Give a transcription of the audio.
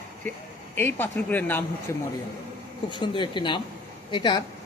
এই পাথরগুলোর নাম হচ্ছে মরিয়ম। খুব সুন্দর একটি নাম। এটার।